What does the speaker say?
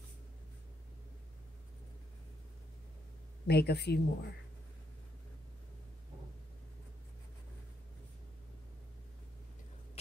Make a few more.